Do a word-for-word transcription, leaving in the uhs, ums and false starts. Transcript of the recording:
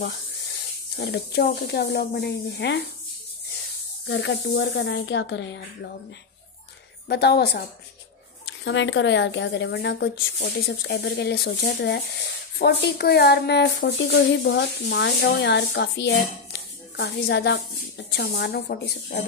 मेरे बच्चों के क्या व्लॉग बनाएंगे हैं, घर का टूर करना है, क्या करें यार व्लॉग में, बताओ बस आप कमेंट करो यार क्या करें। वरना कुछ फोर्टी सब्सक्राइबर के लिए सोचा तो है, फोर्टी को यार मैं फोर्टी को ही बहुत मान रहा हूँ यार, काफ़ी है, काफ़ी ज़्यादा अच्छा मान रहा हूँ फोर्टी सब्सक्राइबर।